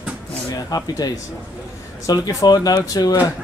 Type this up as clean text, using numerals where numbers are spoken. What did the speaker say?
There we are, happy days. So looking forward now to